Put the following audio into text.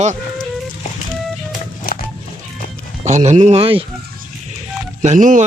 Ah, nanuai. Nanuai.